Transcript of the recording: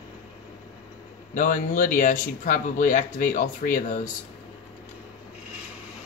Knowing Lydia, she'd probably activate all three of those.